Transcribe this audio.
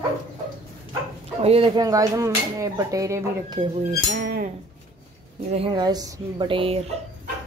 और ये देखें गाइस, हमने बटेरे भी रखे हुए हैं। ये देखें गाइस बटेर।